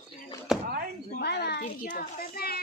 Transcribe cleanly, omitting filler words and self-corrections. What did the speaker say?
Bye bye.